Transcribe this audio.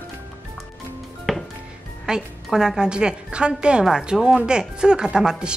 はい、こんな感じで寒天は常温ですぐ固まってし